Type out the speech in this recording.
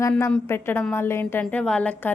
అన్నం పెట్టడం వల్ల ఏంటంటే వాళ్ళ.